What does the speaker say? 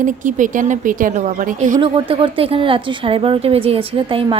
এখানে কি পেটান না পেটালো বাবারে। এগুলো করতে করতে এখানে রাত্রি 12:30 বেজে গেছিলো, তাই মা।